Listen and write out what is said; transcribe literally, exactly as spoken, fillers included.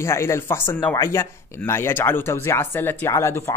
إلى الفحص النوعية، مما يجعل توزيع السلة على دفعات.